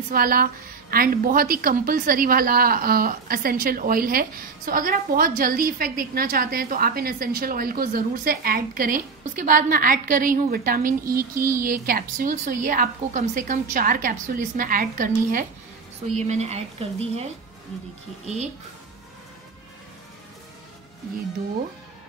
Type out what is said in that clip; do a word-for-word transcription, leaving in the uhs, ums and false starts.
वाला एंड बहुत ही कंपलसरी वाला एसेंशियल ऑयल है। सो, अगर आप बहुत जल्दी इफेक्ट देखना चाहते हैं तो आप इन एसेंशियल ऑयल को ज़रूर से ऐड करें। उसके बाद मैं ऐड कर रही हूँ विटामिन ई की ये कैप्सूल। सो ये आपको कम से कम चार कैप्सूल इसमें ऐड करनी है। सो ये मैंने ऐड कर दी है, ये देखिए एक, ये दो।